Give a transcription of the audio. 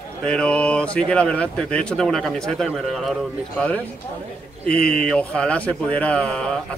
Pero sí que la verdad, de hecho tengo una camiseta que me regalaron mis padres y ojalá se pudiera.